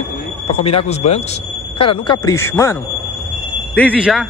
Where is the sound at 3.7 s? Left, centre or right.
Centre.